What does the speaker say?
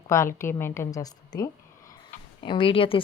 Quality maintain చేస్తుంది. Video.